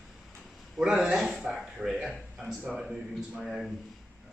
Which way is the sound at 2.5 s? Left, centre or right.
Centre.